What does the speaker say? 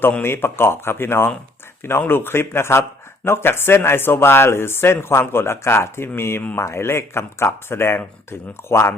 ตรงนี้ประกอบครับพี่น้อง พี่น้องดูคลิปนะครับ นอกจากเส้นไอโซบาร์หรือเส้นความกดอากาศที่มีหมายเลขกำกับแสดงถึงความ